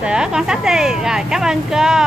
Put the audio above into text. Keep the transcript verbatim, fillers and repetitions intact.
Sữa con xách đi. Rồi, cảm ơn cô.